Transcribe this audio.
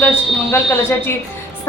मंगल कलशाची.